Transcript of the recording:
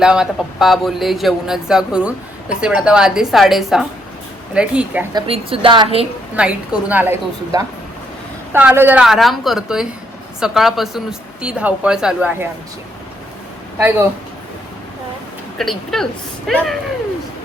आता पप्पा बोलले जेवूनच जा घरून, तसे पण आता वाजले 6:30. म्हणलं ठीक आहे. तर प्रीत सुद्धा आहे, नाईट करून आलाय तो सुद्धा. तर आलो, जरा आराम करतोय. सकाळपासून नुसती धावपळ चालू आहे आमची. काय गो, इकडे इकडं.